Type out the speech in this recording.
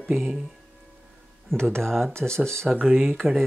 दुधात जसं सगळीकडे.